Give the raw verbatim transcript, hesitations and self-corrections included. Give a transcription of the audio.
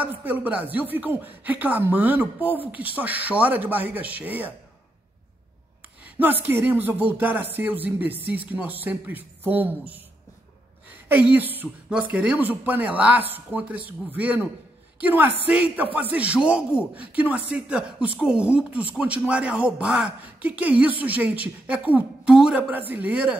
Pelo Brasil ficam reclamando, povo que só chora de barriga cheia. Nós queremos voltar a ser os imbecis que nós sempre fomos. É isso, nós queremos o panelaço contra esse governo que não aceita fazer jogo, que não aceita os corruptos continuarem a roubar. Que que é isso, gente? É cultura brasileira.